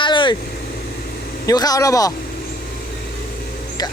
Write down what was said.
เลย หิวข้าวแล้วบ่